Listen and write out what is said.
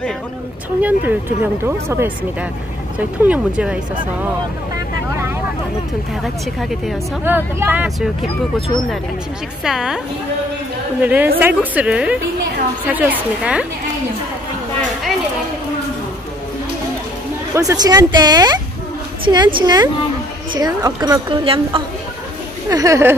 청년들 2명도 섭외했습니다. 저희 통역 문제가 있어서 아무튼 다 같이 가게 되어서 아주 기쁘고 좋은 날이에요. 아침 식사, 오늘은 쌀국수를 사주었습니다. 벌써 칭한때? 칭한 칭한 칭한 어끈어끈 얌.